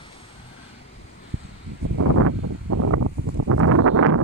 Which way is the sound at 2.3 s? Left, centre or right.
Right.